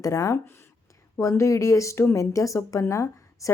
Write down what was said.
ನಂತರ ಒಂದು ಹಿಡಿಯಷ್ಟು ಮೆಂತ್ಯ ಸೊಪ್ಪನ್ನು.